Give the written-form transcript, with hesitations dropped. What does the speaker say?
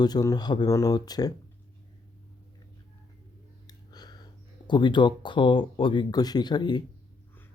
প্রয়োজন হবে মনে হচ্ছে। খুবই দক্ষ অভিজ্ঞ শিকারী।